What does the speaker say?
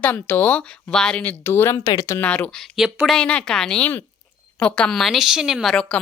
వారిని దూరం పెడుతున్నారు. ఎప్పుడైనా కానీ ఒక మనిషిని మరొక